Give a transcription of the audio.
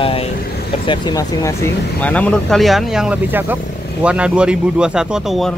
Persepsi masing-masing. Mana menurut kalian yang lebih cakep? Warna 2021 atau warna